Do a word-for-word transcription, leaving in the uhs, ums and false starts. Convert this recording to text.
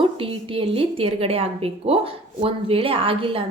T E ಟಿಯಲ್ಲಿ ತೇರ್ಗಡೆ ಆಗಬೇಕು. ಒಂದು ವೇಳೆ ಆಗಿಲ್ಲ.